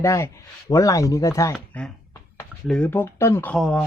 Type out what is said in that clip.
ได้ หัวไหล่นี่ก็ใช่นะ หรือพวกต้นคอ